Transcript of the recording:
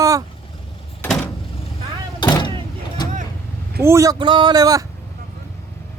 อู้ยกล้อเลยวะ